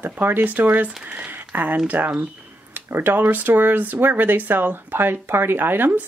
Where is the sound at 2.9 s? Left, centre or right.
Right.